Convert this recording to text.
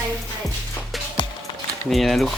นี่นะทุก